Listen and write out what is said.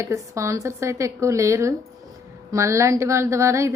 Sponsors అయితే ఎక్కువ లేరు. మనలాంటి వాళ్ళ ద్వారా ఇది.